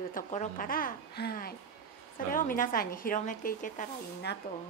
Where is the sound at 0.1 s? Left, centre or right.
Left.